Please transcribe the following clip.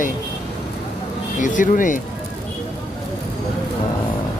চিরুনি।